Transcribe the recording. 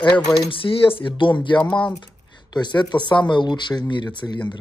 Эва МСС и Дом Диамант. То есть это самые лучшие в мире цилиндры.